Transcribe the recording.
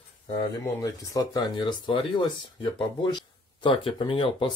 Лимонная кислота не растворилась, я побольше. Так, я поменял посуду.